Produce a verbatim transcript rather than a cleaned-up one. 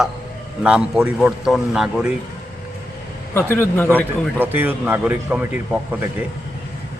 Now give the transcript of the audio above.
নাম পরিবর্তন নাগরিক প্রতিরোধ নাগরিক কমিটি। প্রতিরোধ নাগরিক কমিটির পক্ষ থেকে।